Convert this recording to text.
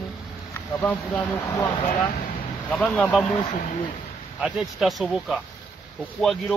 Nga banvunaana okumwagala, nga baŋŋamba mwesonyiwe, ate ekitasoboka okuwagira.